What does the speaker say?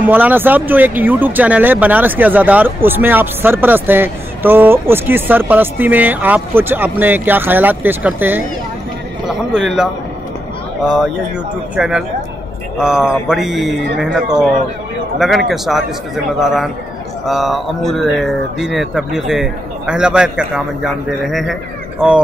मौलाना साहब, जो एक यूट्यूब चैनल है बनारस के अज़ादार, उसमें आप सरपरस्त हैं, तो उसकी सरपरस्ती में आप कुछ अपने क्या ख़यालात पेश करते हैं? अल्हम्दुलिल्लाह, ये यूट्यूब चैनल बड़ी मेहनत और लगन के साथ इसके ज़िम्मेदारान अमूर दीन तबलीग़ अहल बैत का काम अंजाम दे रहे हैं और।